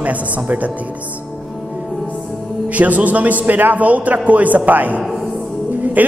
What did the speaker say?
Promessas são verdadeiras. Jesus não esperava outra coisa, Pai. Ele